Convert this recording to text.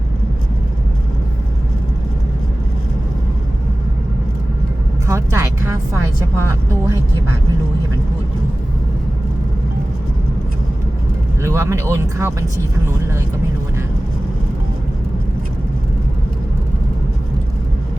เขาจ่ายค่าไฟเฉพาะตู้ให้กี่บาทไม่รู้เห็นมันพูดอยู่ หรือว่ามันโอนเข้าบัญชีทางนู้นเลยก็ไม่รู้นะ